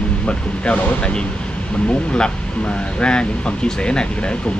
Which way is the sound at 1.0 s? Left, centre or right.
Left.